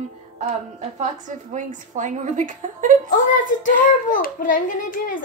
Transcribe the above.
A fox with wings flying over the clouds. Oh, that's adorable! What I'm gonna do is